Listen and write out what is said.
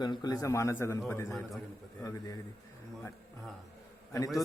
कणकवलीचा मानाचा गणपती आहे तो. मानाचा गणपती आहे. अगदी अगदी. मग हा. आणि तो.